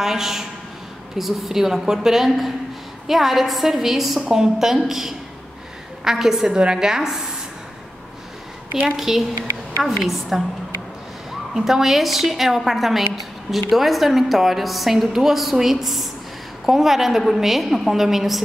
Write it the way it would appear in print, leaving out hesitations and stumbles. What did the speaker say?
Baixo, piso frio na cor branca, e a área de serviço com um tanque, aquecedor a gás e aqui a vista. Então este é o apartamento de dois dormitórios, sendo duas suítes com varanda gourmet no condomínio.